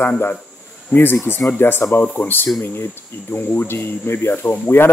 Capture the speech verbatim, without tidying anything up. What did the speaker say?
That music is not just about consuming it, idungudi, maybe at home. We